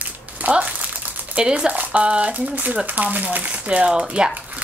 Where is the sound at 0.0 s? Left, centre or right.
Right.